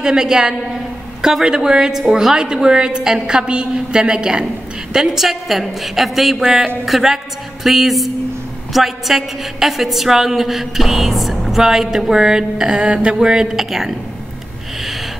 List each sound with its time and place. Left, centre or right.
0.0 s a woman's voice: centre